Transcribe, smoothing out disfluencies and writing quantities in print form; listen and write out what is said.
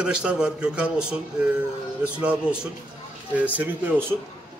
Arkadaşlar var. Gökhan olsun, Resul abi olsun, Semih Bey olsun.